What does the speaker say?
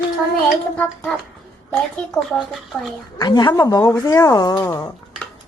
저는 애기 밥 다 먹이고 먹을 거예요. 아니, 한번 먹어보세요.